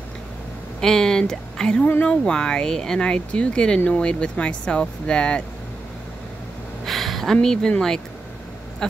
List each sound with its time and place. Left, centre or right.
0.7 s speech: centre
6.9 s a sound: centre
7.4 s speech: centre